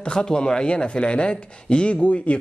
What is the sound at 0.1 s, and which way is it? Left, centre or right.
Speech, left.